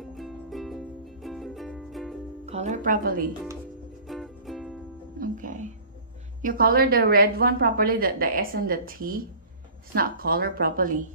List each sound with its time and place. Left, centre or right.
0.0 s music: centre
2.4 s speech: right
4.1 s music: centre
5.2 s music: right
6.4 s a woman's voice: right